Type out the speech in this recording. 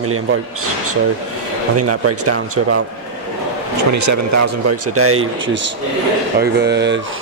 Million votes. So I think that breaks down to about 27,000 votes a day, which is over